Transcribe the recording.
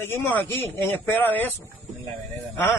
Seguimos aquí en espera de eso. En la vereda.